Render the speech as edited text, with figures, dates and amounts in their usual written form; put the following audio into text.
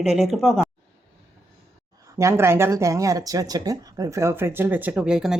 വീഡിയോയിലേക്ക് പോകാം. ഞാൻ ഗ്രൈൻഡറിൽ തേങ്ങ അരച്ച് വെച്ചിട്ട് ഫ്രിഡ്ജിൽ വെച്ചിട്ട് ഉപയോഗിക്കുന്ന.